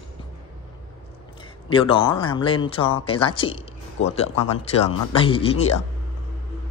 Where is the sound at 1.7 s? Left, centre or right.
Centre.